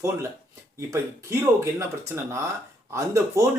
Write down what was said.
ஃபோனில். இப்போ ஹீரோவுக்கு என்ன பிரச்சனைனா, அந்த ஃபோன்.